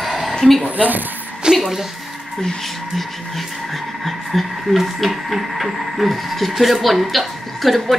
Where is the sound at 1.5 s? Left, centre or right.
Centre.